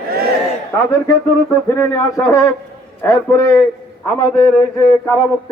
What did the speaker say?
তাদেরকে দ্রুত ফিরে নিয়ে আসা হোক। এরপরে আমাদের এই যে কারামুক্তি।